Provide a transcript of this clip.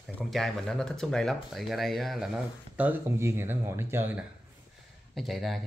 Thằng con trai mình nó thích xuống đây lắm, tại ra đây á, là nó tới cái công viên này nó ngồi nó chơi nè, nó chạy ra.